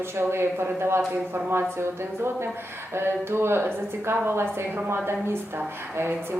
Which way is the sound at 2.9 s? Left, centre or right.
Right.